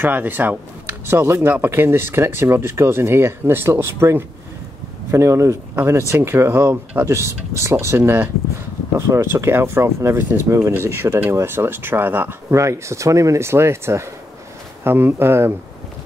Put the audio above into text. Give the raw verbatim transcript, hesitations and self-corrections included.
Try this out. So I've linked that back in. This connecting rod just goes in here, and this little spring, for anyone who's having a tinker at home, that just slots in there. That's where I took it out from, and everything's moving as it should anyway, so let's try that. Right, so twenty minutes later, I'm um,